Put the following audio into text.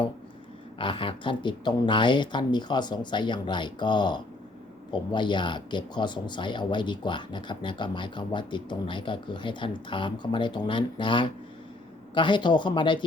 หากท่านติดตรงไหนท่านมีข้อสงสัยอย่างไรก็ ผมว่าอย่าเก็บข้อสงสัยเอาไว้ดีกว่านะครับนะก็หมายความว่าติดตรงไหนก็คือให้ท่านถามเข้ามาได้ตรงนั้นนะ ก็ให้โทรเข้ามาได้ที่